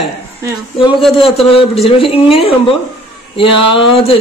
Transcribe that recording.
നമുക്കത് അത്ര പിടിച്ചില്ല. പക്ഷെ ഇങ്ങനെ ആകുമ്പോ യാതൊരു.